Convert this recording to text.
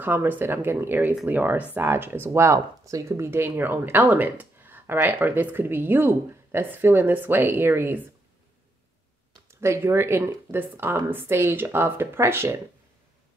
Conversate, I'm getting Aries, Leo, or Sag as well. So you could be dating your own element, all right? Or this could be you that's feeling this way, Aries, that you're in this stage of depression.